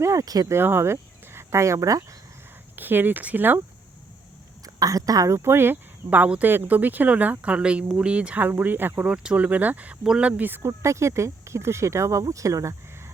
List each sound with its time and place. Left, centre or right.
0.0 s speech: right
0.4 s speech: right
2.7 s speech: right
4.6 s a woman's voice: right
5.4 s speech: right
9.0 s speech: centre
10.0 s speech: centre
10.2 s speech: right
10.7 s speech: right